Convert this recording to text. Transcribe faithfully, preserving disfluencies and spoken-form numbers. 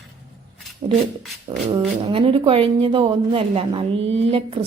ഒരു അങ്ങനെ ഒരു കുഴഞ്ഞതോ ഒന്നുമല്ല, നല്ല ക്രിസ്.